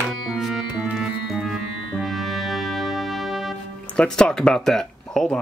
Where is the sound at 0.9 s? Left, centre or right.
Centre.